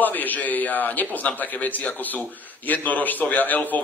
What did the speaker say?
Že ja nepoznám také veci, ako sú jednorožcovia, elfovia.